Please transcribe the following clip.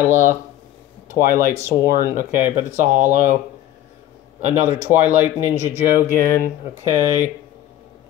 Twilight Sworn, okay, but it's a holo. Another Twilight Ninja Jogen, okay.